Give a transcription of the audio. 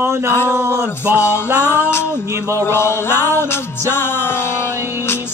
On, fall out, you more all out of time.